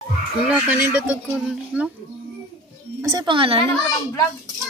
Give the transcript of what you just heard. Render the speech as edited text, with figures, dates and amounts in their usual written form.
Wala kanina to ko no. Asa pangalan? Vlog.